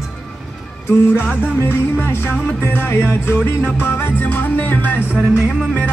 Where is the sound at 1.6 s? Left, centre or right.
Left.